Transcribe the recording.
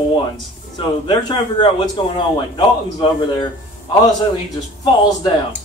Once. So they're trying to figure out what's going on. Like Dalton's over there. All of a sudden he just falls down.